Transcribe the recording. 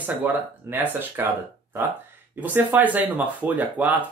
Agora nessa escada, tá? E você faz aí numa folha 4.